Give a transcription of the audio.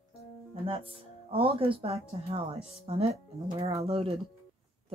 And that's all goes back to how I spun it and where I loaded the